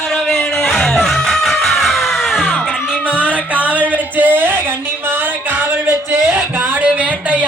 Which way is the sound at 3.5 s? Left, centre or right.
Right.